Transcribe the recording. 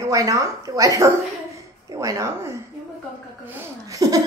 Cái quai nón, cái quai nón, cái quai nón. Giống với con cockroach à.